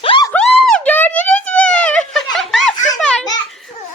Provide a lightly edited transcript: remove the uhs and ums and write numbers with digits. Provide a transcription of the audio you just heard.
Gördünüz mü? Süper.